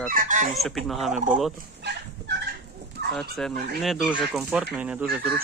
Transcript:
Тому що під ногами болото. А це не дуже комфортно і не дуже зручно.